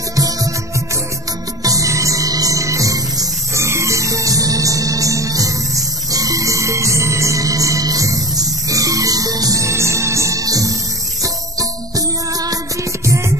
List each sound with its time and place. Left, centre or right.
0.1 s music: right
1.6 s music: right
13.0 s music: right